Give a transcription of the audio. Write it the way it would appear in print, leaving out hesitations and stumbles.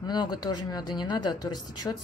Много тоже меда не надо, а то растечется.